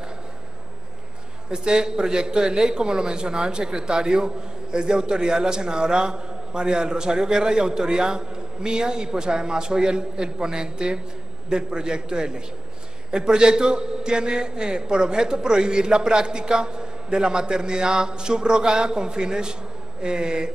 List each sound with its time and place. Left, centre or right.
1.5 s a man's voice: right